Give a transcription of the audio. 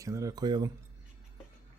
Kenara koyalım.